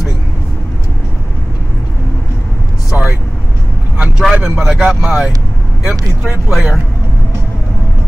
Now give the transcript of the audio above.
Me. Sorry, I'm driving, but I got my MP3 player.